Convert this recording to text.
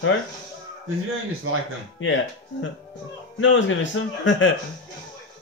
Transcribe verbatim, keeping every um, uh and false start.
Sorry? There's really just like them. Yeah. No one's gonna miss them.